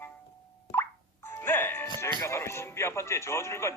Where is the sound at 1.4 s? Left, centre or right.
Left.